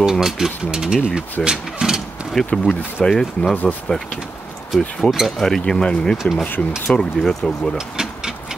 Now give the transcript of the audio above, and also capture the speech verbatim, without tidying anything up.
Было написано «Милиция». Это будет стоять на заставке. То есть фото оригинальной этой машины сорок девятого года.